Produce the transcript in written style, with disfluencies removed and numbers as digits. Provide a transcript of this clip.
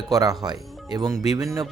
করা হয় এবং বিভিন্ন।